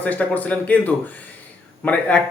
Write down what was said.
চেষ্টা করছিলেন, কিন্তু মানে এক